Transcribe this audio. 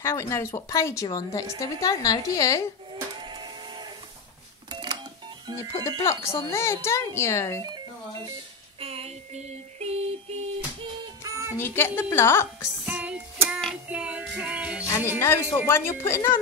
How it knows what page you're on, Dexter, we don't know, do you? And you put the blocks on there, don't you? And you get the blocks. And it knows what one you're putting on.